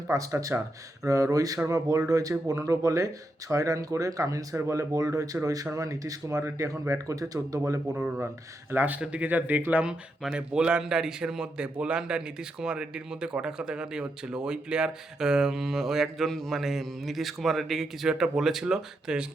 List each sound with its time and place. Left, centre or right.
0.1 s speech: right
4.5 s speech: right
8.7 s speech: right
10.3 s a man's voice: centre